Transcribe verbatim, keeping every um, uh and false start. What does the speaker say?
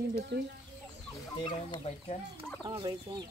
Hindi lang mabait yan. Ah, mabait yan.